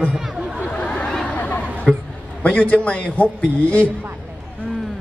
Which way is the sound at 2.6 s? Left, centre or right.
Left.